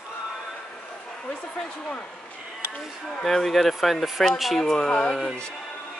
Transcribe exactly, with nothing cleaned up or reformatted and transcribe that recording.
Where's the Frenchy one? Now we gotta find the Frenchy oh, no, one.